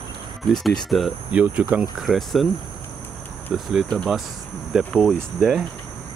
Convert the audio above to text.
This is the Yio Chu Kang Crescent. The Seletar bus depot is there.